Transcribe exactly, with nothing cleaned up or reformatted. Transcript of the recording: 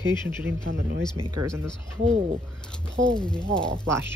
Jadine found the noisemakers and this whole, whole wall last